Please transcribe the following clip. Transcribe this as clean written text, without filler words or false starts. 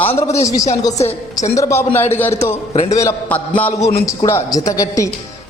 ఆంధ్రప్రదేశ్ విషయానికి వస్తే చంద్రబాబు నాయుడు గారితో 2014 నుంచి కూడా జతగట్టి